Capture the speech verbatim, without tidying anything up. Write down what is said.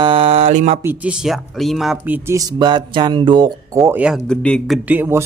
lima pieces ya, lima pieces bacan doko ya, gede-gede bos.